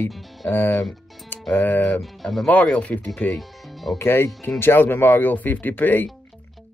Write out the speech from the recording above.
A memorial 50p. Okay, King Charles Memorial 50p.